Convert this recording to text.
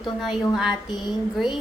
Ito na yung ating gravy.